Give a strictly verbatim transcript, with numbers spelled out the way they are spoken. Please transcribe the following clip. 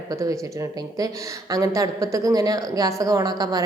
അടുപ്പത്ത് വെച്ചിട്ടുണ്ട്. എനിക്ക് അങ്ങനത്തെ അടുപ്പത്തൊക്കെ ഇങ്ങനെ ഗ്യാസൊക്കെ ഓണാക്കാൻ.